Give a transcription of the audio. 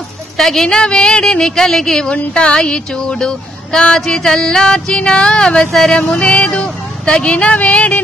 తగిన వేడిని కలిగి ఉంటాయి చూడు. కాచి చల్లార్చిన అవసరము లేదు, తగిన వేడి.